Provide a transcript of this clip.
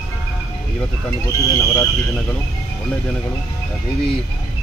ಇವತ್ತು ತಮಗೆ ಗೊತ್ತಿದೆ, ನವರಾತ್ರಿ ದಿನಗಳು ಒಳ್ಳೆಯ ದಿನಗಳು. ದೇವಿ.